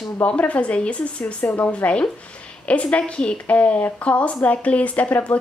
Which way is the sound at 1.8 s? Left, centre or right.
Left.